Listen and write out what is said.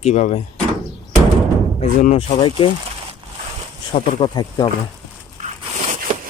কিভাবে। এই জন্য সবাইকে সতর্ক থাকতে হবে।